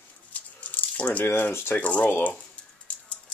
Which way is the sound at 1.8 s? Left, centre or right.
Left.